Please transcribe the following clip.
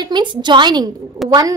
It means joining one.